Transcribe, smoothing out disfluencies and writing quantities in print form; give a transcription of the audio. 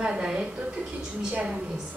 하나에 또 특히 중시하는 게 있어요.